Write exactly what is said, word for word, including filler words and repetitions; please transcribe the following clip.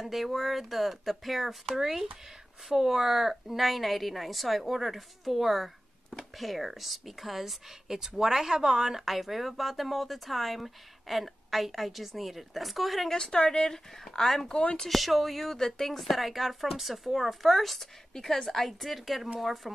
And they were the, the pair of three for nine ninety-nine. So I ordered four pairs because it's what I have on. I rave about them all the time, and I, I just needed them. Let's go ahead and get started. I'm going to show you the things that I got from Sephora first because I did get more from